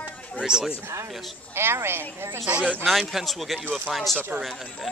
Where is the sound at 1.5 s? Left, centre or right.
Right.